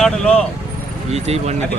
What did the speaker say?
ఈ చేయి.